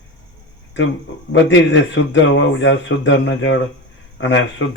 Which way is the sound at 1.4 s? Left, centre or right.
Left.